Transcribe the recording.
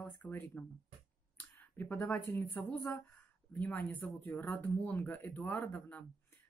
Колоритному. Преподавательница вуза, внимание, зовут ее Радмонга Эдуардовна.